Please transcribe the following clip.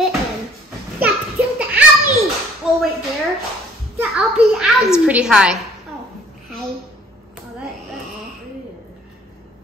Oh, wait, there? The It's pretty high. Oh. Hi. Oh, that's weird.